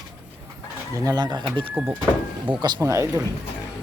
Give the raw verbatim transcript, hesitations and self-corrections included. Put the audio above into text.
Yan na lang kakabit ko bu- bukas mga idol.